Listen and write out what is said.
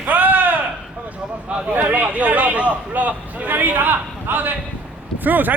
아, 네가 올라가, 네가 올라가, 올라가. 위 나가, 나가 돼. 승우 잘.